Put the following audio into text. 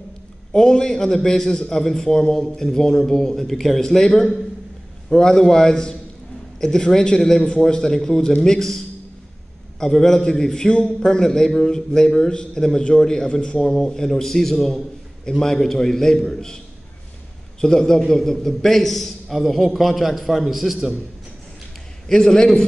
Only on the basis of informal and vulnerable and precarious labor, or otherwise a differentiated labor force that includes a mix of a relatively few permanent laborers and a majority of informal and or seasonal and migratory laborers. So the base of the whole contract farming system is the labor